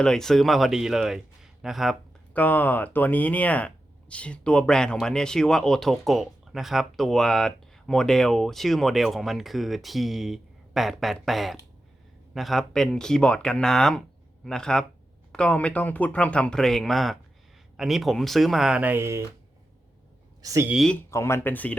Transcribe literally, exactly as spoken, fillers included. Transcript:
เลยซื้อมาพอดีเลยนะครับ ก็ตัวนี้เนี่ย ตัวแบรนด์ของมันเนี่ยชื่อว่า Otogo นะครับ ตัว โมเดลชื่อโมเดลของมันคือ ที แปดแปดแปด นะครับ เป็นคีย์บอร์ดกันน้ำนะครับ ก็ไม่ต้องพูดพร่ำทำเพลงมาก อันนี้ผมซื้อมาใน สีของมันเป็นสี